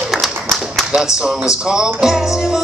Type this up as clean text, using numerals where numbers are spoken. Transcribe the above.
That song is called Passive.